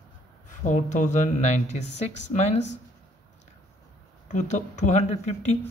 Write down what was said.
4096 minus 250.